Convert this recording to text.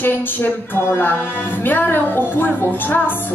Cięciem pola. W miarę upływu czasu.